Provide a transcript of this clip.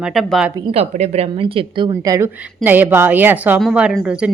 బాబీ. ఇంకా అప్పుడే బ్రహ్మం చెప్తూ ఉంటాడు, సోమవారం రోజు.